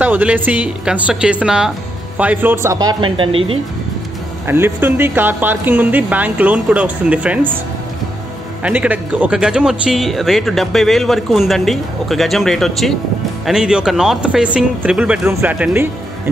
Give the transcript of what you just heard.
వదిలేసి కన్స్ట్రక్ట్ చేసిన 5 floors apartment అండి ఇది. అండ్ లిఫ్ట్ ఉంది, కార్ పార్కింగ్ ఉంది, బ్యాంక్ లోన్ కూడా వస్తుంది ఫ్రెండ్స్. అండ్ ఇక్కడ ఒక గజం వచ్చి రేటు 70,000 వరకు ఉందండి, ఒక గజం రేట్ వచ్చి. అండ్ ఇది ఒక north facing triple bedroom flat అండి.